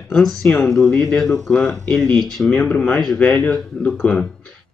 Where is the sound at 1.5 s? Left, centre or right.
Centre.